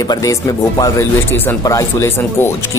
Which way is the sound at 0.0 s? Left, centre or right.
Centre.